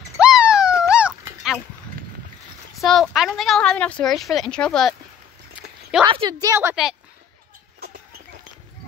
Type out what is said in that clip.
Woo! Ow. So, I don't think I'll have enough storage for the intro, but you'll have to deal with it.